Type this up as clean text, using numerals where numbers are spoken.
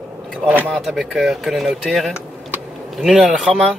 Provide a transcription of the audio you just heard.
Ik heb alle maten kunnen noteren. Dus nu naar de gamma.